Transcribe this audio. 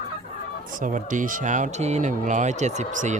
สวัสดีเช้าที่ 174